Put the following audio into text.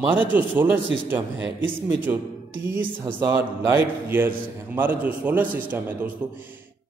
हमारा जो solar system है इसमें जो 30,000 लाइट ईयर्स है, हमारा जो सोलर सिस्टम है दोस्तों।